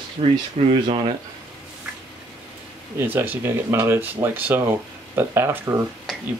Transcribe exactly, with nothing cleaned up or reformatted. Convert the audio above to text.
Three screws on it. It's actually gonna get mounted like so, but after you